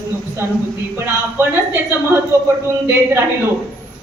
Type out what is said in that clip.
नुकसान होते, पण आपणच त्याचं महत्व पटवून देत राहिलो.